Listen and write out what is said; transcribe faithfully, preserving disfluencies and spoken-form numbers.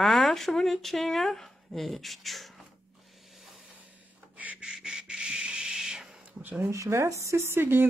Baixo, bonitinha. Isto. Como se a gente estivesse seguindo.